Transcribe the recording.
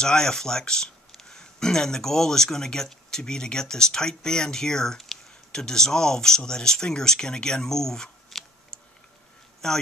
Xiaflex, and the goal is going to get this tight band here to dissolve so that his fingers can again move. Now